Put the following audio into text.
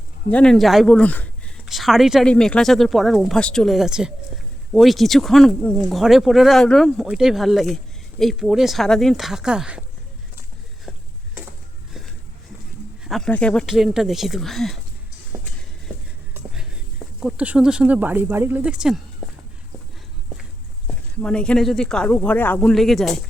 জানেন, যাই বলুন, শাড়ি টাড়ি মেখলা চাদর পরার অভ্যাস চলে গেছে। ওই কিছুক্ষণ ঘরে পরে রাখলাম, ওইটাই ভাল লাগে। এই পরে সারাদিন থাকা। আপনাকে একবার ট্রেনটা দেখিয়ে দেবো। হ্যাঁ, কত সুন্দর সুন্দর বাড়িগুলো দেখছেন? মানে এখানে যদি কারো ঘরে আগুন লেগে যায়।